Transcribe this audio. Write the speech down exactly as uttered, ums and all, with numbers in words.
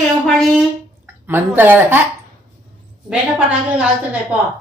ఏం పని? మంత కదా. బయట పటాకులు కాలుతున్నాయి పో.